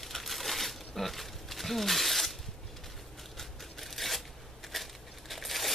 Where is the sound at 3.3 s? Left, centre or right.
Centre.